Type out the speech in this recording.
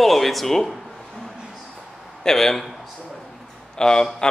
Polovicu. Neviem. A